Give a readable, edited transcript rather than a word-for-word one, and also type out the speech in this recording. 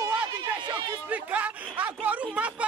Deixa eu te explicar. Agora o mapa.